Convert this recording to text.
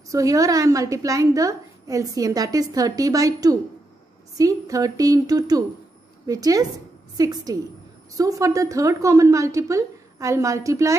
So here I am multiplying the LCM, that is 30 by 2. See, 30 into 2, which is 60. So for the third common multiple, I'll multiply.